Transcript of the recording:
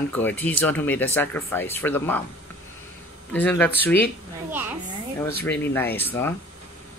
Court. He's the one who made a sacrifice for the mom. Isn't that sweet? Yes. That was really nice, no?